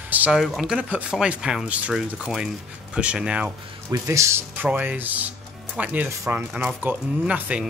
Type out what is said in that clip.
So I'm going to put £5 through the coin pusher now with this prize quite near the front, and I've got nothing.